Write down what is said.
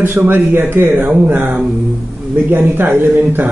Verso Maria, che era una medianità elementare.